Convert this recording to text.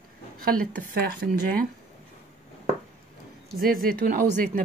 خل التفاح فنجان، زيت زيتون أو زيت.